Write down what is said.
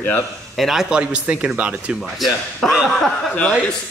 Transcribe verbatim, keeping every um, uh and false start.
Yep. And I thought he was thinking about it too much. Yeah. Really? So Right? This,